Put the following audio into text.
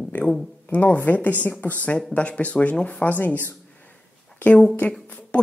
95% das pessoas não fazem isso. Porque o que,